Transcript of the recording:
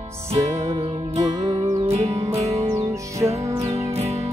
Set a world in motion.